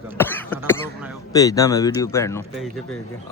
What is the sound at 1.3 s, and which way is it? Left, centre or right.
Speech, centre.